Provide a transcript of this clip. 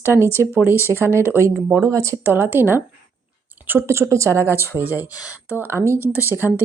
নিচে পড়ে সেখানের ওই বড় গাছের তলাতেই না ছোট্ট ছোট্ট চারা গাছ হয়ে যায়। তো আমি কিন্তু সেখান থেকে।